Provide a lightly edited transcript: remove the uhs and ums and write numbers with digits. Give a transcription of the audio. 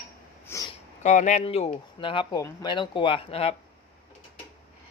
ก็แน่นอยู่นะครับผมไม่ต้องกลัวนะครับ